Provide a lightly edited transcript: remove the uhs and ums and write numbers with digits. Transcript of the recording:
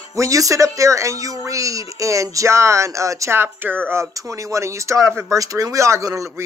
When you sit up there and you read in John chapter 21, and you start off at verse 3, and we are going to read.